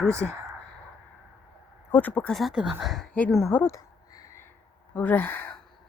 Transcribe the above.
Друзі, хочу показати вам. Я йду на город. Вже.